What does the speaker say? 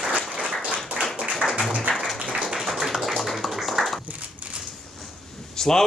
Слава.